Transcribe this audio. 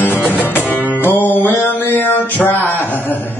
Oh, Indian tribe.